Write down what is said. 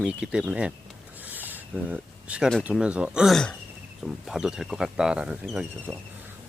있기 때문에 시간을 두면서 좀 봐도 될 것 같다라는 생각이 있어서.